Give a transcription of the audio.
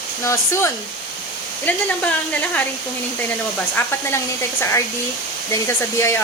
No, soon. Ilan na lang ba ang lalakarin kong hinihintay na lumabas? Apat na lang hinihintay ko sa RD, then isa sa BIR.